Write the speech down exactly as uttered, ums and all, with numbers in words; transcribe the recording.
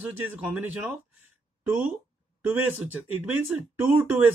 Switch is combination of two two-way switches. It means two two-way.